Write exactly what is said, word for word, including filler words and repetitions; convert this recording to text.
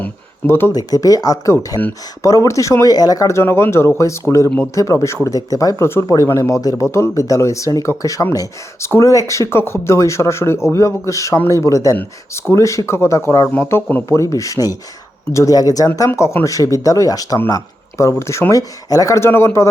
বোতল দেখতে পেয়ে আটকে ওঠেন। পরবর্তী সময়ে এলাকার জনগণ জড়ো হয়ে স্কুলের মধ্যে প্রবেশ করে দেখতে পায় প্রচুর পরিমাণে মদের বোতল বিদ্যালয়ের শ্রেণীকক্ষের সামনে। স্কুলের এক শিক্ষক ক্ষুব্ধ হয়ে সরাসরি অভিভাবকের সামনেই বলে দেন, স্কুলের শিক্ষকতা করার মতো কোনো পরিবেশ নেই, যদি আগে জানতাম কখনো সেই বিদ্যালয়ে আসতাম না। পরবর্তী সময়ে এলাকার জনগণ প্রধান।